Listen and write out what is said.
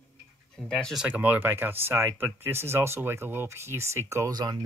And that's just like a motorbike outside, but this is also like a little piece that goes on.